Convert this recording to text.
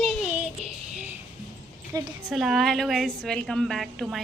चला, hello guys, welcome back to my.